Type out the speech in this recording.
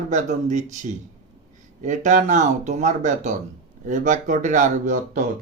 বেতন দিচ্ছি। এটা নাও তোমার বেতন। এই বাক্যটির আরবি অর্থ।